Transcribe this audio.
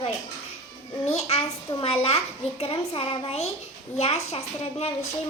मी आज तुम्हाला विक्रम साराभाई या शास्त्रज्ञाविषयी.